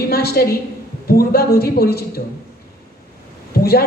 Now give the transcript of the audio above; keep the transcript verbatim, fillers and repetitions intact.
মাস্টারই পূর্বাবধি পরিচিত। পূজার।